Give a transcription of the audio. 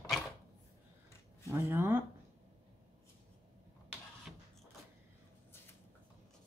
Voilà.